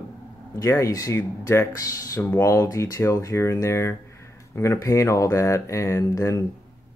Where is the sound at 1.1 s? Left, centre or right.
Left.